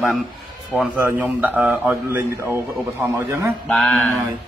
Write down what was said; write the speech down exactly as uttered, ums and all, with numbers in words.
បាន sponsor ខ្ញុំដាក់ឲ្យលេងវីដេអូគាត់ឧបត្ថម្ភឲ្យអញ្ចឹងណា បាទ។